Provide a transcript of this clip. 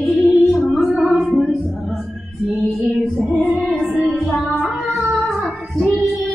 आपका ये फैसला।